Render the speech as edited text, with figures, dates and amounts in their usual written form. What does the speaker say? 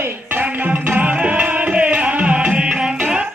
தன்னம் நானே நானே நன்னா.